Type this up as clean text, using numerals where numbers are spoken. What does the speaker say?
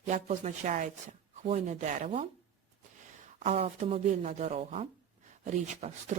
Як позначається хвойне дерево, автомобільна дорога, річка.